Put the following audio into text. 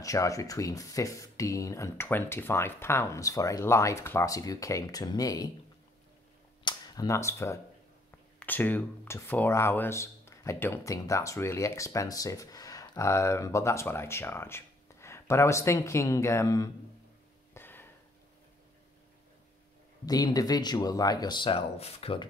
Charge between £15 and £25 for a live class if you came to me, and that's for 2 to 4 hours. I don't think that's really expensive, but that's what I charge. But I was thinking the individual like yourself could